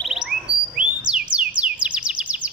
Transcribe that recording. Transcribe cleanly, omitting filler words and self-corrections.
(no speech)